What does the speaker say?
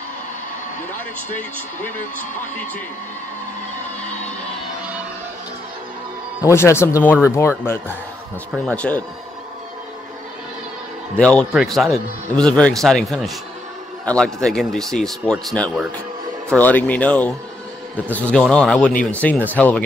United States women's hockey team. I wish I had something more to report, but that's pretty much it. They all look pretty excited. It was a very exciting finish. I'd like to thank NBC Sports Network for letting me know that this was going on. I wouldn't even seen this hell of a game.